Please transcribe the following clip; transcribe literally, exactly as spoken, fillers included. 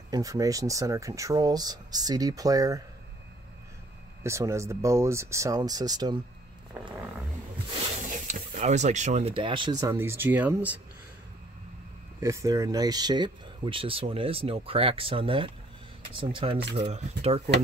Information center controls, C D player. This one has the Bose sound system. I always like showing the dashes on these G Ms if they're in nice shape, which this one is. No cracks on that. Sometimes the dark ones.